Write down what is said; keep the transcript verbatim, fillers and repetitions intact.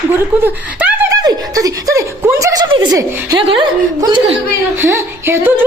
ঘরে কোন তাড়াতাড়ি তাড়াতাড়ি তাড়াতাড়ি তাড়াতাড়ি, কোন জায়গায় সব দিতেছে? হ্যাঁ, ঘরে কোন জায়গায়? হ্যাঁ, এত।